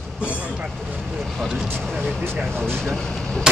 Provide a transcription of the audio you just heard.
Pardon? Oh, these guys?